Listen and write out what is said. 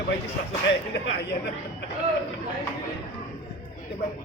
बाईची सासू आहे ना, आई आहे ना. ते बाई.